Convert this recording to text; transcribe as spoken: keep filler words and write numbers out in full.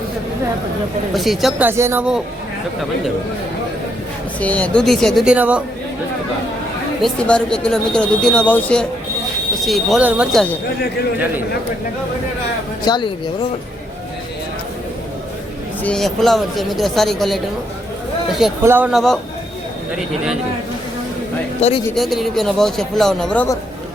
પછી ચપટા છે એનો ભાવ? ચપટા પંદર. પછી અહીંયા દૂધી છે, દૂધીનો ભાવ? દસથી બાર રૂપિયા કિલો મિત્રો દૂધીનો ભાવ છે. પછી ભોલર મરચાં છે. ચાલીસ રૂપિયા, બરોબર. પછી અહીંયા ફુલાવર છે મિત્રો, સારી ક્વોલિટીનું. પછી ફુલાવરનો ભાવ? ત્રીસથી તેત્રીસ રૂપિયાનો ભાવ છે ફુલાવરનો, બરોબર.